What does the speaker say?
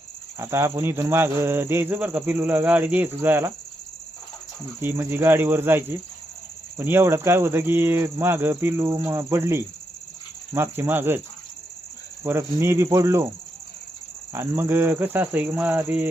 आता आपण इथून माग द्यायचं बरं का पिल्लूला गाडी द्यायचं जायला, ती म्हणजे गाडीवर जायची. पण एवढ्यात काय होतं की माग पिल्लू पडली मागची मागच, परत मी बी पडलो. आणि मग कसं असतं की मग ते.